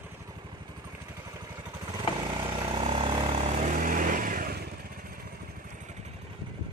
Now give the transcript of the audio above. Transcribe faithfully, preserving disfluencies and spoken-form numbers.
(no speech)